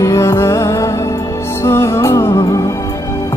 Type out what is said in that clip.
않았어요.